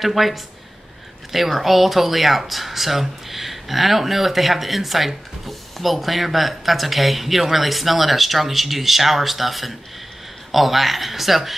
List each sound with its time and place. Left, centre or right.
0.0 s speech: centre